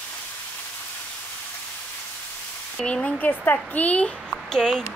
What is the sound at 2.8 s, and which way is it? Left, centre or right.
Speech, centre.